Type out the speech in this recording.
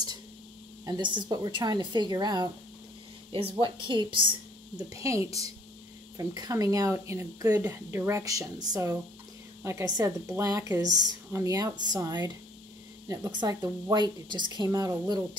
And this is what we're trying to figure out, is what keeps the paint from coming out in a good direction. So, like I said, the black is on the outside, and it looks like the white, it just came out a little